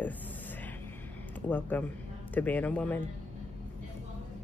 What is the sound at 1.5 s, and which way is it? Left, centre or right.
Speech, centre.